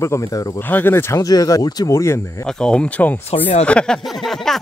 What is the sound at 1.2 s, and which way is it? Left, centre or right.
Speech, left.